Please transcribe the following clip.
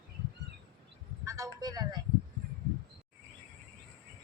आता मुंबईला जाय.